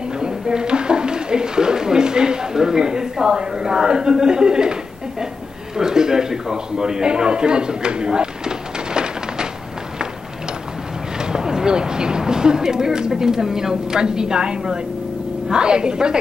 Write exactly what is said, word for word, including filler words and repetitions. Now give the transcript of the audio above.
Thank you very much. I Certainly. appreciate that. Certainly. Previous call, I forgot. All right. It was good to actually call somebody and, you know, give them some good news. It was really cute. We were expecting some, you know, grungy guy, and we're like, hi. Yeah, 'cause the first guy.